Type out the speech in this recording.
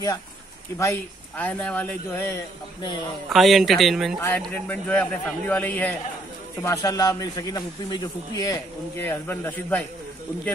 गया कि भाई आने वाले जो है अपने आई एंटरटेनमेंट जो है अपने फैमिली वाले ही है। तो माशाल्लाह मेरी सकीना फूफी, मेरी जो फूफी है, उनके हस्बैंड रशीद भाई, उनके।